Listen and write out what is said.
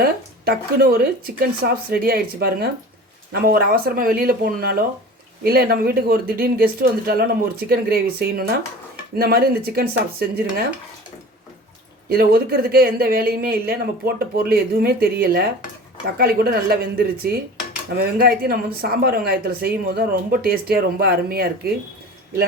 டக்குன்னு ஒரு chicken chops ready ஆகிடுச்சு பாருங்கள். நம்ம ஒரு அவசரமாக வெளியில் போகணுன்னாலோ இல்லை நம்ம வீட்டுக்கு ஒரு திடீர்னு கெஸ்ட்டு வந்துட்டாலோ நம்ம ஒரு சிக்கன் கிரேவி செய்யணுன்னா இந்த மாதிரி இந்த சிக்கன் சாப்ஸ் செஞ்சுருங்க. இதில் ஒதுக்கிறதுக்கே எந்த வேலையுமே இல்லை. நம்ம போட்ட பொருள் எதுவுமே தெரியலை. தக்காளி கூட நல்லா வெந்துருச்சு. நம்ம வெங்காயத்தையும் நம்ம வந்து சாம்பார் வெங்காயத்தில் செய்யும் போது தான் ரொம்ப டேஸ்டியாக ரொம்ப அருமையாக இருக்குது. இல்லை.